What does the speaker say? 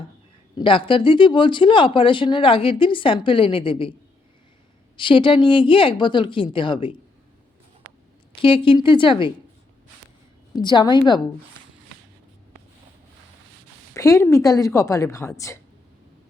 Doctor দিদি বলছিল অপারেশনের আগের দিন স্যাম্পেল এনে দেবে, সেটা নিয়ে গিয়ে এক বোতল কিনতে হবে। কে কিনতে যাবে? জামাইবাবু। ফের মিতালির কপালে ভাঁজ।